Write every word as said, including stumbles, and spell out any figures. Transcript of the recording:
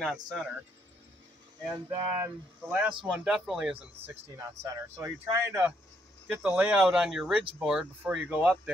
On center. And then the last one definitely isn't sixteen on center. So you're trying to get the layout on your ridge board before you go up there.